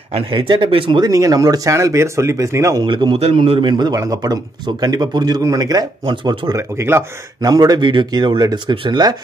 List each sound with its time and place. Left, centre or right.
0.3 s speech: right
1.1 s speech: right
2.8 s a man's voice: right
3.9 s speech: right
5.4 s speech: right
6.0 s speech: right
6.8 s speech: right
7.4 s speech: right
7.8 s a man's voice: right